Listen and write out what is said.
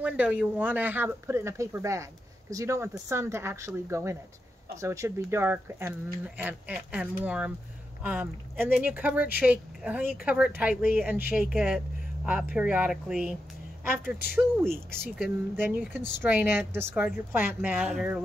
Window, you want to have it put it in a paper bag because you don't want the sun to actually go in it. So it should be dark and warm. And then you cover it, you cover it tightly and shake it periodically. After 2 weeks, you can strain it, discard your plant matter.